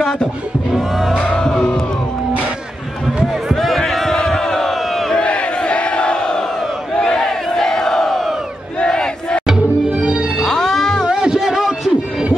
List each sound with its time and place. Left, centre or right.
0.7 s music: centre
1.3 s music: centre
3.5 s a sound: centre
4.2 s crowd: centre
5.2 s crowd: left
7.0 s battle cry: centre
8.8 s crowd: centre
9.8 s music: right
10.5 s music: centre
11.1 s music: centre
11.4 s music: centre